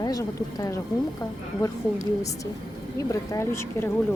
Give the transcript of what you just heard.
Бежева, тут теж гумка вверху в бюсті і бретелючки регулюють.